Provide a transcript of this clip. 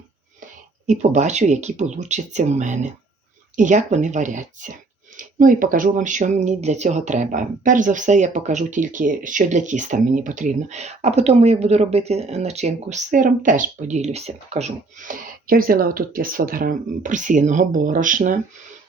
І побачу, які получаться в мене, і як вони варяться. Ну і покажу вам, що мені для цього треба. Перш за все, я покажу тільки, що для тіста мені потрібно. А потім, як буду робити начинку з сиром, теж поділюся, покажу. Я взяла отут 500 грам просіяного борошна.